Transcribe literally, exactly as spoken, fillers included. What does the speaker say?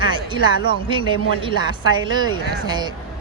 อ่ะอีหลาร้องเพลงใดม่วนอีหลาใส่เลยนะสิให้